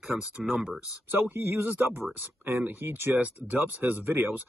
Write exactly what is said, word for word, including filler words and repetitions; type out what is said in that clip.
Comes to numbers. So he uses Dubverse, and he just dubs his videos.